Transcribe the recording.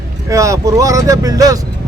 Purvaradhya builders.